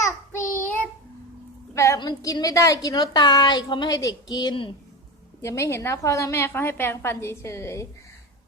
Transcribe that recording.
แบบมันกินไม่ได้กินแล้วตายเขาไม่ให้เด็กกิน อย่าไม่เห็นหน้าพ่อหน้าแม่เขาให้แปรงฟันเฉยๆ